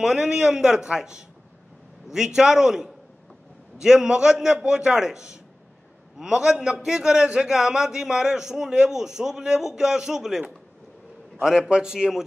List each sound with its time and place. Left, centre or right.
0.0 s a man's voice: centre
11.4 s a man's voice: centre